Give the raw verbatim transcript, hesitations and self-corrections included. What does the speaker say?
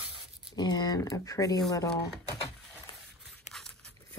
And a pretty little